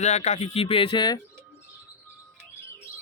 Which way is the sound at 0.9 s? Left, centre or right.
Left.